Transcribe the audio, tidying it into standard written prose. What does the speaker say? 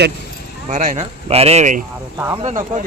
बरं आहे ना? बरे भाई. थांब ना, नको.